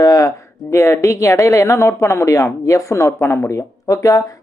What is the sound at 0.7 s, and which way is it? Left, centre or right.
Speech, left.